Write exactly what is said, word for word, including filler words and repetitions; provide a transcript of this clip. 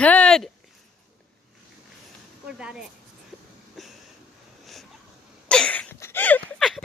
Head! What about it?